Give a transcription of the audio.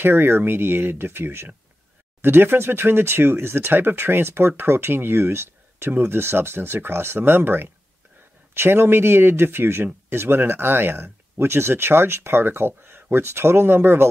Carrier-mediated diffusion. The difference between the two is the type of transport protein used to move the substance across the membrane. Channel-mediated diffusion is when an ion, which is a charged particle where its total number of